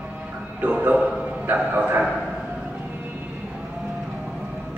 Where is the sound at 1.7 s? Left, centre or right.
Right.